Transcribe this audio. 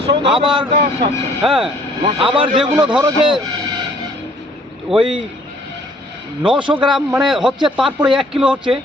আবার হ্যাঁ, আবার যেগুলো ধরো যে ওই 900 গ্রাম মানে হচ্ছে, তারপরে 1 কিলো হচ্ছে।